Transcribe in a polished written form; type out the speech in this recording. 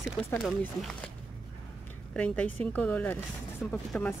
Si cuesta lo mismo. 35 dólares. Este es un poquito más